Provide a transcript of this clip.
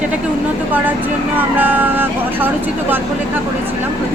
সেটাকে উন্নত করার জন্য আমরা স্বরচিত গল্প লেখা করেছিলাম।